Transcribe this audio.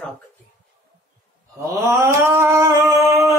Ka ti.